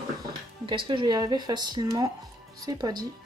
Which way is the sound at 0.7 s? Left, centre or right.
Centre.